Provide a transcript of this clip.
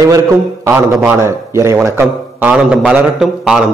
அனைவருக்கும் ஆனந்தமான இறை வணக்கம். ஆனந்தம் மலரட்டும், ஆனந்தம்.